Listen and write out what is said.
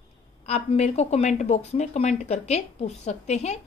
आप मेरे को कमेंट बॉक्स में कमेंट करके पूछ सकते हैं।